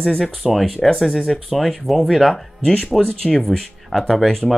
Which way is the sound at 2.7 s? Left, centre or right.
Centre.